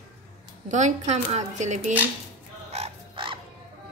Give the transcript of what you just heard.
Don't come out, Jelly Bean.